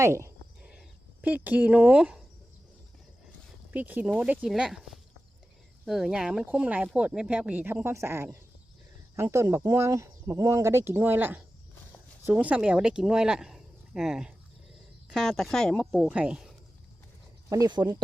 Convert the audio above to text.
พริกขี้หนู พริกขี้หนูได้กินแล้ว เออหญ้ามันคุ้มหลายโพดแม่แพ้วก็สิทำความสะอาด ทั้งต้นบักม่วงบักม่วงก็ได้กินหน่วยละ สูงซ้ำแอวได้กินหน่วยละ ข่าตะไคร้มาปลูกให้ วันนี้ฝนต